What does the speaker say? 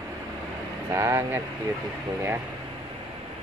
Sangat beautiful ya.